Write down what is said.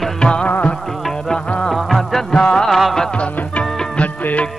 مان ڪيئن رهان جلا وطن. ڀٽڪي.